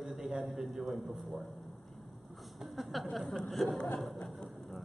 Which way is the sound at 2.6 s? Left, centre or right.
Centre.